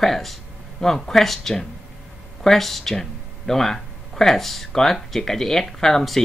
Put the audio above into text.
Quest, đúng không? Question, question, đúng không ạ? Quest có chỉ cả chữ S phát âm C.